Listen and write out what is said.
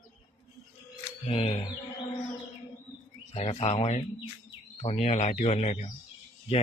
นี่ ใส่กระถางไว้ ตอนนี้หลายเดือนเลยเนี่ย